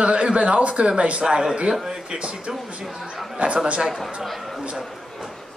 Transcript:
U bent hoofdkeurmeester eigenlijk hier. Ik zie toe. Nee, van de zijkant. Van de zijkant.